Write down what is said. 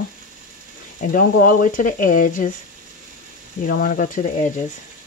And don't go all the way to the edges. You don't want to go to the edges.